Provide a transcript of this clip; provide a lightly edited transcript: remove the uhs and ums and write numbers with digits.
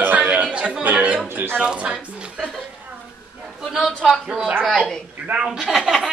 Yeah. Here, At all times. But no talking while driving. You're down.